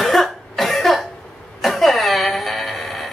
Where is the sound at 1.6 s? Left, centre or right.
Centre.